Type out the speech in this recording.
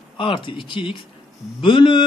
Artı 2x bölü.